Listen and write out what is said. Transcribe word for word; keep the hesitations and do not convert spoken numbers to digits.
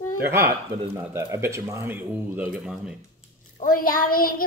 They're hot, but they're not that. I bet your mommy, ooh, they'll get mommy. Oh, yeah.